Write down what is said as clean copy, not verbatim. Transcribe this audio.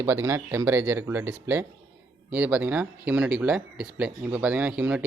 இது பார்த்திங்கன்னா டெம்பரேச்சருக்குள்ள டிஸ்பிளே. இது பார்த்திங்கன்னா ஹியூமிடிட்டிக்குள்ள டிஸ்பிளே. இப்போ பார்த்திங்கன்னா ஹியூமிடிட்டி.